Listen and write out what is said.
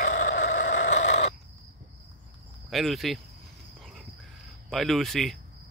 Hi, Lucy. Bye, Lucy.